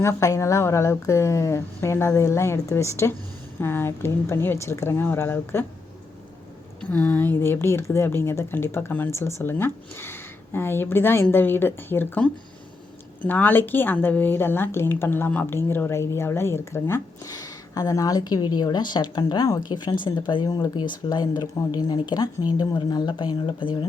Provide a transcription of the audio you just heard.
ஃபைனலாக ஓரளவுக்கு வேண்டாததெல்லாம் எடுத்து வச்சுட்டு க்ளீன் பண்ணி வச்சுருக்குறேங்க ஓரளவுக்கு. இது எப்படி இருக்குது அப்படிங்கிறத கண்டிப்பாக கமெண்ட்ஸில் சொல்லுங்கள். இப்படி தான் இந்த வீடு இருக்கும். நாளைக்கு அந்த வீடெல்லாம் க்ளீன் பண்ணலாம் அப்படிங்கிற ஒரு ஐடியாவில் இருக்கிறேங்க. அதை நாளைக்கு வீடியோவில் ஷேர் பண்ணுறேன். ஓகே ஃப்ரெண்ட்ஸ், இந்த பதிவு உங்களுக்கு யூஸ்ஃபுல்லாக இருந்திருக்கும் அப்படின்னு நினைக்கிறேன். மீண்டும் ஒரு நல்ல பயனுள்ள பதிவுடன்.